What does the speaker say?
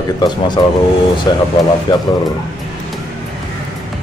Kita semua selalu sehat walafiat, lur.